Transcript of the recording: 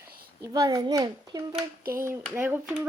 이번에는 핀볼 게임, 레고 핀볼.